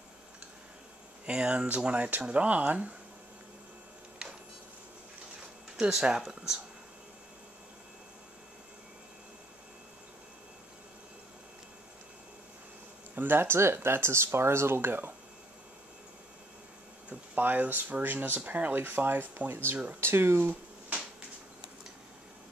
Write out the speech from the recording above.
And when I turn it on, this happens. And that's it. That's as far as it'll go. The BIOS version is apparently 5.02.